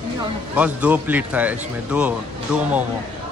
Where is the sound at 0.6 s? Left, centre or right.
Centre.